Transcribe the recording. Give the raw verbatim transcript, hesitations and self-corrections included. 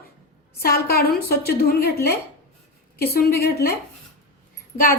साल काढून स्वच्छ धुवून घेतले, किसून बी घेतले. गाजर.